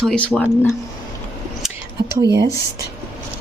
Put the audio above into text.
To jest ładne. A to jest.